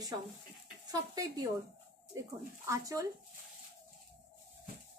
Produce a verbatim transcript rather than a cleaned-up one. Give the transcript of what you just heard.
সবটাই পিওর। দেখুন আঁচল।